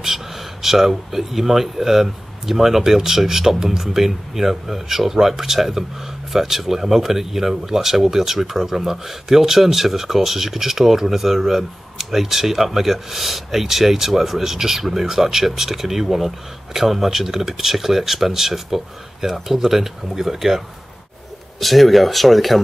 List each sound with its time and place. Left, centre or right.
0.0 s speech: centre
21.5 s speech: centre